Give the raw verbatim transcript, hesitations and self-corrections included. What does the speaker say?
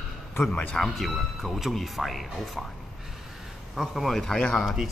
佢唔係慘叫嘅，佢好中意吠嘅，好煩。好，咁我哋睇下啲。